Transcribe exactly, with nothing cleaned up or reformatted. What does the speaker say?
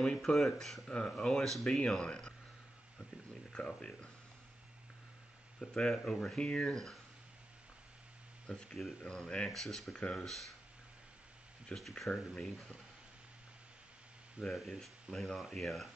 We put uh, O S B on it. I didn't mean to copy it. Put that over here. Let's get it on axis because it just occurred to me that it may not, yeah.